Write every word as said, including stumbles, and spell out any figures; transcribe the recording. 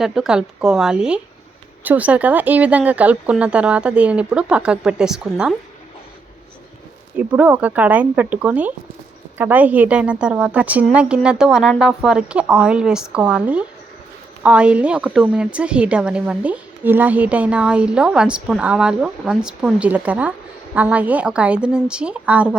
కలుపుకోవాలి. చూసారు కదా, ఈ విధంగా కలుపుకున్న తర్వాత దీనిని ఇప్పుడు పక్కకు పెట్టేసుకుందాం. ఇప్పుడు ఒక కడాయిని పెట్టుకొని కడాయి హీట్ అయిన తర్వాత చిన్న గిన్నెతో one and half వరకు ఆయిల్ వేసుకోవాలి. ఆయిల్ని ఒక two minutes heat అవ్వనివ్వండి. ఇలా హీట్ అయిన ఆయిల్లో వన్ స్పూన్ ఆవాలు, వన్ స్పూన్ జీలకర్ర, అలాగే ఒక ఐదు నుంచి ఆరు.